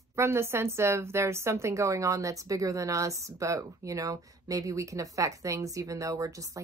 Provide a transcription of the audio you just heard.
From the sense of there's something going on that's bigger than us, but, you know, maybe we can affect things even though we're just like